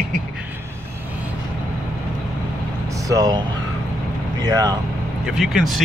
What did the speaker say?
So, yeah, if you can see.